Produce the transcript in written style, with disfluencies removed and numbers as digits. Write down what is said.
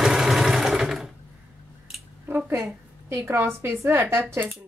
Okay, ఈ cross piece attach చేసిన.